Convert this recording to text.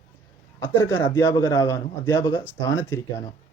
അത്തരക്കാർ അധ്യാപകരാകാനോ അധ്യാപക സ്ഥാനത്തിരിക്കാനോ.